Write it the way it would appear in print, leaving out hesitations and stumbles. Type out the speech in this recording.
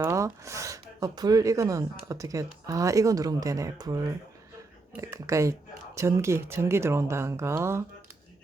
불 이거는 어떻게, 아, 이거 누르면 되네. 불. 그러니까 이 전기 들어온다는 거.